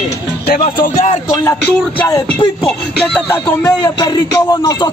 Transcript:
Te vas a ahogar con la turca de Pipo. De tanta comedia, perrito, vos no sos.